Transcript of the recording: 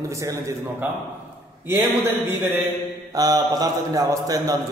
ഒന്ന് വിശകലനം ചെയ്ത് നോക്കാം. എ മുതൽ ബി വരെ പദാർത്ഥത്തിന്റെ അവസ്ഥ എന്താണെന്ന്.